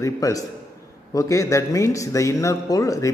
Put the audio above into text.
Repels. Okay, that means the inner pole.